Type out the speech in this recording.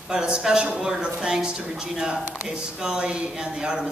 But a special word of thanks to Regina K. Scully and the Artemis.